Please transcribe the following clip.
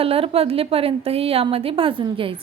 Colour बदलेपर्यंत हे यामध्ये भाजून घ्यायचं.